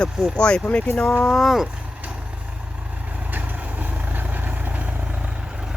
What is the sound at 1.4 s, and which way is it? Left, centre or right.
Speech, centre.